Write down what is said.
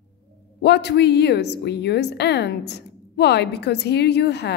What we use? We use and. Why? Because here you have.